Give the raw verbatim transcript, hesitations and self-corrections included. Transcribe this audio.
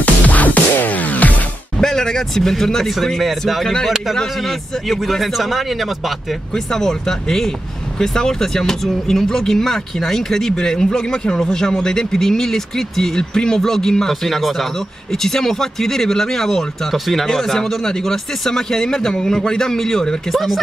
Bella ragazzi, bentornati qui merda, sul canale ogni volta così. Io guido senza mani e andiamo a sbattere. Questa volta, eh, questa volta siamo su, in un vlog in macchina, incredibile. Un vlog in macchina lo facciamo dai tempi dei mille iscritti, il primo vlog in macchina è stato, e ci siamo fatti vedere per la prima volta. E ora siamo tornati con la stessa macchina di merda, ma con una qualità migliore, perché stiamo